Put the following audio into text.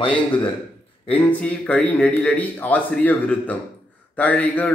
மயங்குதல். எண்சீர் கழி நெடிலடி ஆசிரிய விருத்தம். தழைகள்.